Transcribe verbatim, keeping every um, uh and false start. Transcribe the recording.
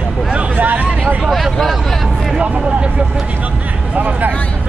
I'm up next.